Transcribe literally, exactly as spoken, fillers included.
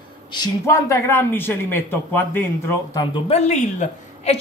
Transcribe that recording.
cinquanta grammi ce li metto qua dentro, tanto bellil, e